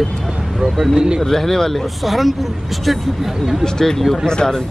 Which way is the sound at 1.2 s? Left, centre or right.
Centre.